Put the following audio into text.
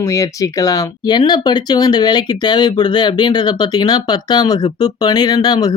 முயற்சிக்கலாம். என்ன படிச்சவங்க இந்த வேலைக்கு தேவைப்படுது அப்படின்றத பார்த்தீங்கன்னா, 10ஆம் வகுப்பு, 12ஆம் வகுப்பு.